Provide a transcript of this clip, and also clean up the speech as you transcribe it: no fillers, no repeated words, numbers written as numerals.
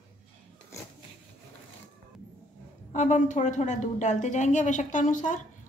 अब हम थोड़ा थोड़ा दूध डालते जाएंगे आवश्यकता अनुसार।